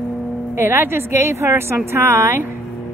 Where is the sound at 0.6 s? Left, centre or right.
Right.